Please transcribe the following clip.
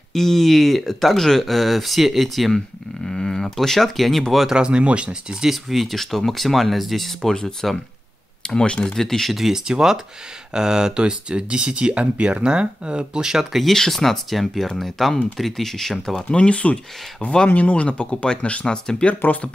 И также все эти площадки, они бывают разной мощности. Здесь вы видите, что максимально здесь используется мощность 2200 ватт, то есть 10-амперная площадка. Есть 16-амперные, там 3000 с чем-то ватт. Но не суть. Вам не нужно покупать на 16 ампер, просто.